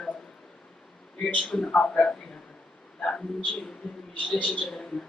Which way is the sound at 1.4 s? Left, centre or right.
Centre.